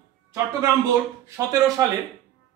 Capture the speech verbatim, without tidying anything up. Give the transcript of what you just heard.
Chittagong board সতেরো সালের।